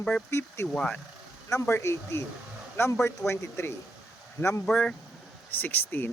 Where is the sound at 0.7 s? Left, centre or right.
Centre.